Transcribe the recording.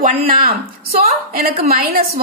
1ஆ? So எனக்கு minus.